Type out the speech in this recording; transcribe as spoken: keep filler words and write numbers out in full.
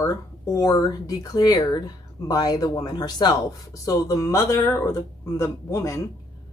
Or declared by the woman herself. So the mother or the, the woman.